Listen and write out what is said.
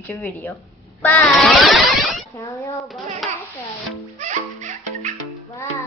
Future video. Bye. Bye.